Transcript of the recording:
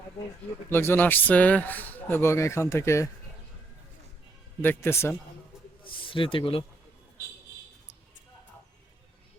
লোকজন আসছে এবং এখান থেকে দেখতেছেন স্মৃতিগুলো।